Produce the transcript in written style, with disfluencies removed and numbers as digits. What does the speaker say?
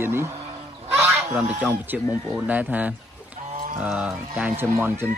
នេះគ្រាន់តែចង់បញ្ជាក់បងប្អូនដែរថាការចិញ្ចឹមមាន់ចិញ្ចឹម។